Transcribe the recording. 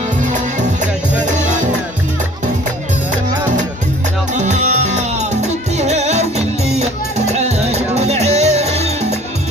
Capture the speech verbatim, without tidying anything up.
نديها وقال لي عاجب والعين.